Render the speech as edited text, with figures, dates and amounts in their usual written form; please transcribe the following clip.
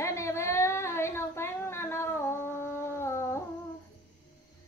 ꞌnị ꞌvới ꞌnọng ꞌpéng ꞌnặn ꞌnọ.